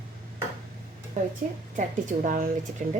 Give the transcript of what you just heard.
ഒഴിച്ച് ചട്ടി ചൂടാവാൻ വെച്ചിട്ടുണ്ട്.